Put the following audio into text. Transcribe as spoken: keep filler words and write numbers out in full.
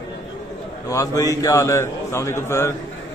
नवाज भाई, क्या हाल है? अस्सलाम सर।